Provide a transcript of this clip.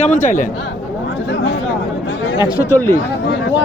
কেমন চাইলেন? 140।